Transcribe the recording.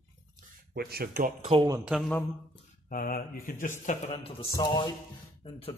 which have got coolant in them. You can just tip it into the side, into